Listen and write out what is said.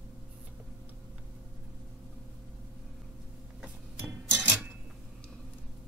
(no speech)